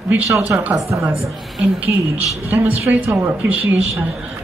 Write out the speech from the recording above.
Reach out to our customers, engage, demonstrate our appreciation.